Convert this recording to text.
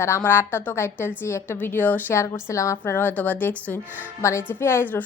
আর আমার আটটা তো কাটতেলছি, একটা ভিডিও শেয়ার করছিলাম, আপনারা হয়তো বা দেখছেন, মানে যে পেঁয়াজ।